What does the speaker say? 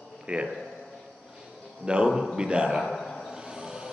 Ya. Daun bidara.